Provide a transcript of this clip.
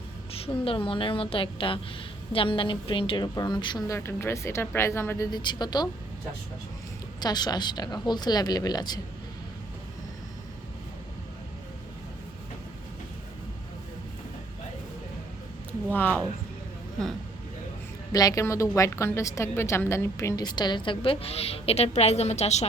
সুন্দর মনের মতো একটা জামদানি প্রিন্টের উপর অনেক সুন্দর একটা ড্রেস। এটার প্রাইস আমরা দিয়ে দিচ্ছি কত? 480 টাকা। হোলসেল অ্যাভেলেবেল আছে। ওয়াও, ব্ল্যাকের মধ্যে হোয়াইট কন্ট্রাস্ট থাকবে, জামদানি প্রিন্ট স্টাইলের থাকবে। এটার প্রাইস আমরা 400।